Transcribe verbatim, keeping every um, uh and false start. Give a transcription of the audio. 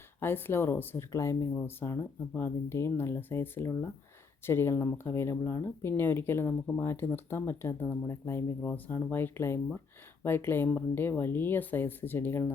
Ice love rose ഒരു climbing റോസാണ്. അപ്പോൾ അതിന്റെയും നല്ല സൈസിലുള്ള ചെടികൾ നമുക്ക് അവൈലബിൾ ആണ്. പിന്നെ ഒരിക്കലും നമുക്ക് മാറ്റി നിർത്താൻ പറ്റാത്ത നമ്മുടെ ക്ലൈമ്പിംഗ് റോസാണ് white climber. White ക്ലൈമ്പറിന്റെ വലിയ സൈസ് ചെടികൾ.